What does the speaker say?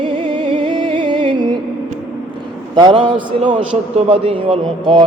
তারা ছিল সত্যবাদী। ওয়াল।